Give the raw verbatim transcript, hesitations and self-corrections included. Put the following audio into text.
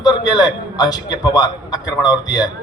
सुंदर केलंय. अजिंक्य पवार आक्रमणावरती आहे.